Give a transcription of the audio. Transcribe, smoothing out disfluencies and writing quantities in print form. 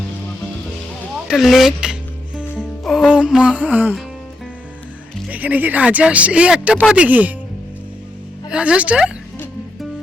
একটা লেক। ও মা, এখানে কি রাজহাঁস? এই একটা পদে গিয়ে রাজহাঁসটা।